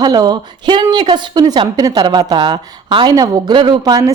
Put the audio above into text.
గుహలో హిరణ్యకశిపుని చంపిన తర్వాత ఆయన ఉగ్రరూపాన్ని